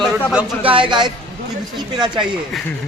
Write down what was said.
ऐसा बन चुका है गाइस कि विस्की पीना चाहिए।